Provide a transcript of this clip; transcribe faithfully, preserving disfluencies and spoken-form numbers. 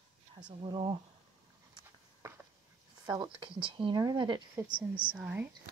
Has a little felt container that it fits inside.